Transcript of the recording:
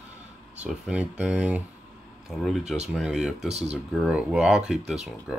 So if anything, I really just mainly, if this is a girl, well, I'll keep this one.